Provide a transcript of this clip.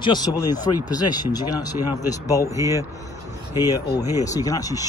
Adjustable in three positions. You can actually have this bolt here, here or here, so you can actually